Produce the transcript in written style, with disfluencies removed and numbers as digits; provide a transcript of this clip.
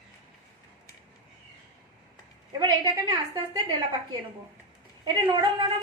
এবার এইটাকে আমি আস্তে আস্তে ডেলা পাকিয়ে নেবো। এটা নরম নরম।